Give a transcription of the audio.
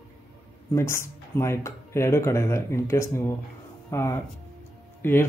Mix mic ಎರಡು ಕಡೆ ಇದೆ. ಇನ್ ಕೇಸ್ ನೀವು ಏರ್.